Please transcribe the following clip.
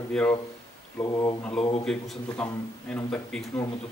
Vyjel na dlouhou kejku jsem to tam jenom tak píchnul, mu to.